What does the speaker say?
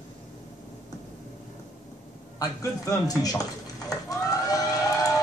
A good firm tee shot.